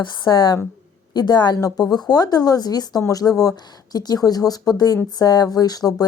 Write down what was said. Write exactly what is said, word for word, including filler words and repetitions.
Все ідеально повиходило. Звісно, можливо, в якихось господинь це вийшло би.